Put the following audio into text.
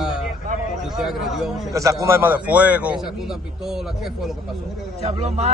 Que usted agredió a un Que sacó un arma de fuego. Que sacó una pistola. ¿Qué fue lo que pasó? Se habló mal.